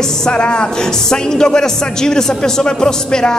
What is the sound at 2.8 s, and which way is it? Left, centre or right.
Speech, centre.